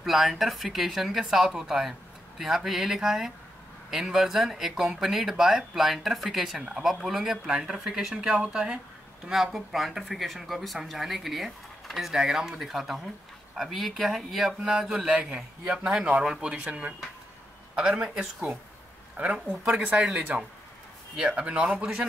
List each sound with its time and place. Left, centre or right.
0.0 s speech: centre
9.3 s speech: centre
15.2 s speech: centre